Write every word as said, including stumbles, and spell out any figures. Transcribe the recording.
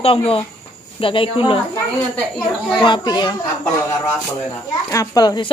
Tombo. Enggak kayak gula. Ini ngantek ireng. Apik ya. Apel karo apel enak. Apel sesuk.